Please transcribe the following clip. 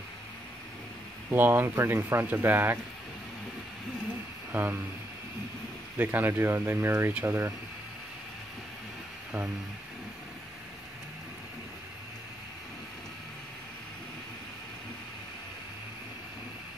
Long printing front to back. They kind of do, and they mirror each other.